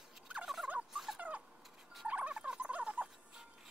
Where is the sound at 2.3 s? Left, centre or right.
Right.